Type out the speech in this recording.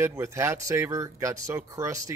With HatSaver, got so crusty